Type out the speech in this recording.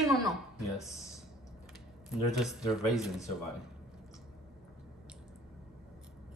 Or no? Yes. They're raisins, Giovanni.